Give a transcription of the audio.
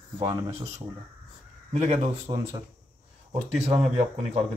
9216 मिल गया दोस्तों आंसर। और तीसरा मैं भी आपको निकाल के।